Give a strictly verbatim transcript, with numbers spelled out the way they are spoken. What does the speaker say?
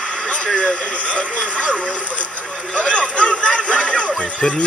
And putting